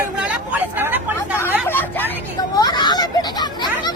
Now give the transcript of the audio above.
உங்களால போலீஸ்காரங்க. ஒரு ஆளை விடுங்க.